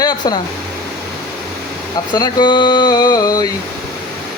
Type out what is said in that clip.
এই আফসানা, আফসানা কই?